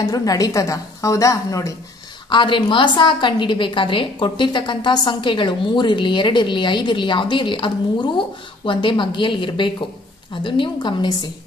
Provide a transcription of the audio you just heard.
ಅಂದ್ರೂ ನಡೀತದ, ಹೌದಾ? ನೋಡಿ, ಆದ್ರೆ ಮಸ ಕಂಡಿಡಿಬೇಕಾದ್ರೆ ಕೊಟ್ಟಿರ್ತಕ್ಕಂಥ ಸಂಖ್ಯೆಗಳು 3 ಇರಲಿ, 2 ಇರಲಿ, 5 ಇರಲಿ, ಯಾವುದೇ ಇರಲಿ, ಅದು ಮೂರೂ ಒಂದೇ ಮಗ್ಗಿಯಲ್ಲಿ ಇರಬೇಕು. ಅದು ನೀವು ಗಮನಿಸಿ.